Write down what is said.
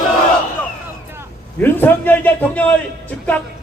윤석열 대통령을 즉각